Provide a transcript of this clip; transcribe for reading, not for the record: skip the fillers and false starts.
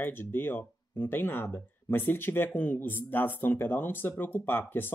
D, ó, não tem nada. Mas se ele tiver com os dados que estão no pedal, não precisa preocupar, porque é só